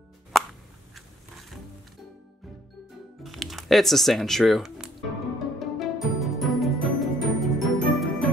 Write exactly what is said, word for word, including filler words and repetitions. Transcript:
It's a Sandshrew.